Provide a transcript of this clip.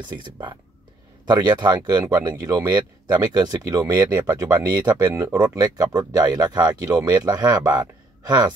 40 บาท ถ้าระยะทางเกินกว่า 1 กิโลเมตรแต่ไม่เกิน 10 กิโลเมตรเนี่ยปัจจุบันนี้ถ้าเป็นรถเล็กกับรถใหญ่ราคากิโลเมตรละ 5 บาท